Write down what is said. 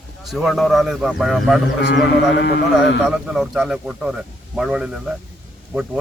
ಶಿವಣ್ಣವ್ರು ಆಲೆ, ಪಾಂಡವಪುರ ಶಿವಣ್ಣವ್ರು ಆಲೆ ಕೊಟ್ಟವ್ರೆ, ಆಯಾ ತಾಲೂಕಿನಲ್ಲಿ ಅವ್ರು ಚಾಲನೆ ಕೊಟ್ಟವ್ರೆ ಮಳವಳ್ಳಿಲೆಲ್ಲ. ಬಟ್.